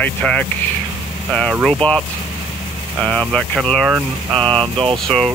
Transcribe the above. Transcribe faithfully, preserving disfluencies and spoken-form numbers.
High-tech uh, robot um, that can learn and also.